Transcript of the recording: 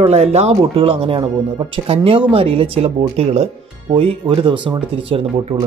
ഉള്ള എല്ലാ ബോട്ടുകളും അങ്ങനെയാണ് പോകുന്നത്. പക്ഷേ കന്യാകുമാരിയിലെ ചില ബോട്ടുകൾ പോയി ഒരു ദിവസം കൊണ്ട് തിരിച്ചു വരുന്ന ബോട്ടുകളുണ്ട്.